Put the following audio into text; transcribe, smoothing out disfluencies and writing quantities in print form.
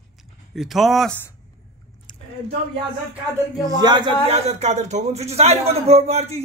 یہِ تھوس۔ دوٚپ، یزت قدر مےٚ وارٕ کارٕ۔ یزت قدر تھووُن، سُہ چھُ ساروی کھۄتہٕ بوٚڑ بار چیٖز۔